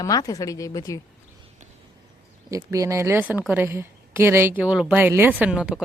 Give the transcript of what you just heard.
માથે સડી જાય બધી. એક બેન લેસન કરે છે ઘેરે, કે ઓલો ભાઈ લેસન નહોતો.